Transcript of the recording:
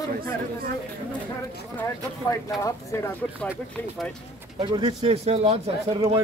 Good fight now, I have to say that. Good fight, good clean fight. Like we did say, lads, I said it a while.